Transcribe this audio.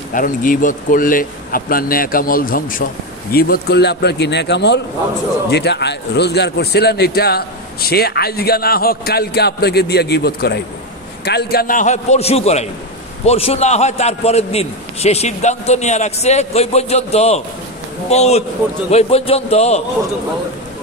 কারণ গীবত করলে আপনার ন্যাকামল ধ্বংস। গীবত করলে আপনার কি ন্যাকামল, যেটা রোজগার করছিলেন এটা সে আজকে না হোক কালকে আপনাকে দিয়ে গীবত করাইব, কালকে না হয় পরশু করাইব, পরশু না হয় তারপরের দিন। সে সিদ্ধান্ত নিয়ে রাখছে কই পর্যন্ত? মউত। কই পর্যন্ত?